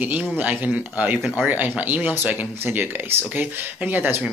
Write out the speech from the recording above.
You can email me. You can order my email so I can send you guys. Okay, and yeah, that's pretty